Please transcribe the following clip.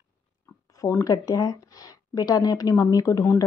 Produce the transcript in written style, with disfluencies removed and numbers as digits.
Phone करते हैं, बेटा ने अपनी मम्मी को ढूंढ।